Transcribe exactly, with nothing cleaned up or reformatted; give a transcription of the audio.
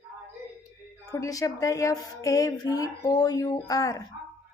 पुढील शब्द आहे F A V O U R.